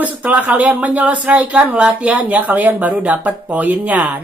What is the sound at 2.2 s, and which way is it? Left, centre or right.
Speech, right.